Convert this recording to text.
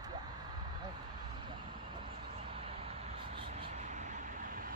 Yeah. Thank you. Yeah.